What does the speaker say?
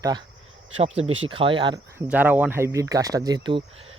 সবচেয়ে বেশি খাওয়াই। আর যারা ওয়ান হাইব্রিড গাছটা যেহেতু